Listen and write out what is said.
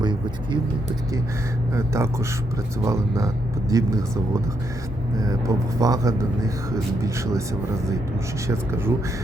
Моїх батьків, мої батьки також працювали на подібних заводах. Повага до них збільшилася в рази. Тому що ще скажу,